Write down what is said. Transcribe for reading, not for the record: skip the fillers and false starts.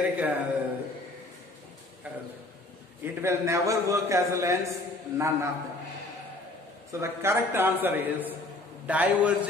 It will never work as a lens, none of them. So the correct answer is diverging.